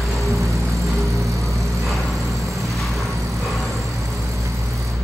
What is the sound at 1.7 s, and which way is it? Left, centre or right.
Vehicle, centre.